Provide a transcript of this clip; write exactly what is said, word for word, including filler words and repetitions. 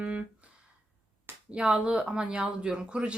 Yağlı, aman yağlı diyorum, kuru.